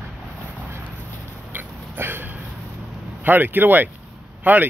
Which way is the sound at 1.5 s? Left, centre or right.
Right.